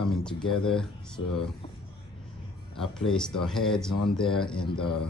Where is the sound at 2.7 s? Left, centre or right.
Centre.